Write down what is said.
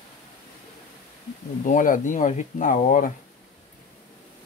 Eu dou uma olhadinha, eu ajeito na hora.